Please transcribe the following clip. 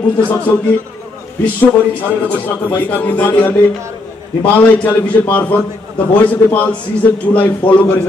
बुझ्न सक्छौँ कि विश्वभरि छरेर बसिराख्नुभएका नेपालीहरूले हिमालय टेलिभिजन मार्फत the voice of Nepal season 2 लाई फलो गरेर।